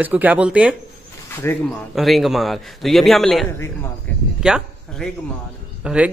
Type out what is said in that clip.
इसको क्या बोलते हैं? रेगमाल। रेगमाल। तो ये भी हम ले रेगमाल कहते हैं। क्या? रेगमाल।